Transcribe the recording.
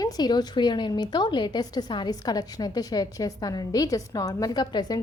Friends, ఈరోజు video నేను మీతో లేటెస్ట్ శారీస్ కలెక్షన్ అయితే షేర్ చేస్తానండి. జస్ట్ నార్మల్గా ప్రెసెంట్.